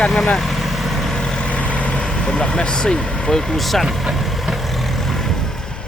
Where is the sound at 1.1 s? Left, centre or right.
Left.